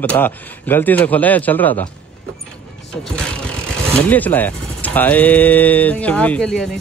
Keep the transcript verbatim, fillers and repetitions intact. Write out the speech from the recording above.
बता, गलती से खोला या चल रहा था? सच्ची में खोला। मेरे लिए चलाया? हाय। आपके लिए नहीं।